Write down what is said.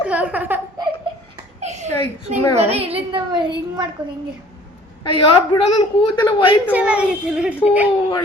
ಏಯ್, ಸುಮ್ಮನೆ. ಬರೀ ಇಲ್ಲಿಂದ ಹಿಂಗ್ ಮಾಡ್ಕೊ, ಹಿಂಗೆ. ಅಯ್ಯೋ ಬಿಡೋ, ನನ್ ಕೂದಲು ಹೋಯ್ತು. ಚೆನ್ನಾಗೈತೆ ನೋಡಿ. ಥೂ.